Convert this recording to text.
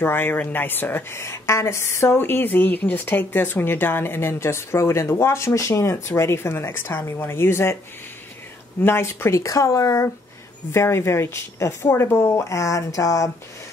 Drier and nicer. And it's so easy. You can just take this when you're done and then just throw it in the washing machine and it's ready for the next time you want to use it. Nice, pretty color, very, very affordable, and